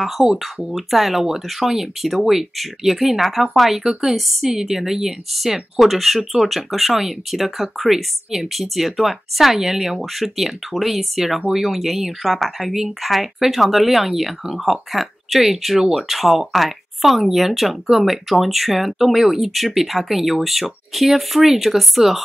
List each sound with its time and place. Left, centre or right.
0.2 s speech: right
0.7 s speech: centre